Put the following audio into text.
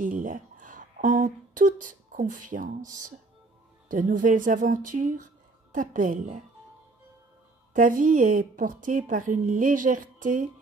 En toute confiance, de nouvelles aventures t'appellent. Ta vie est portée par une légèreté.